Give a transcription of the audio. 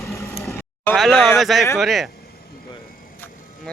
હાલો, હવે સાહેબ ઘરે.